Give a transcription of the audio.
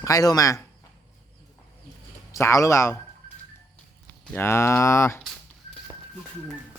ใครโทรมา สาวหรือเปล่า อย่า